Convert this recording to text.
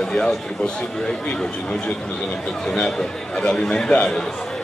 Di altri possibili equivoci, non certo mi sono affezionato ad alimentarli.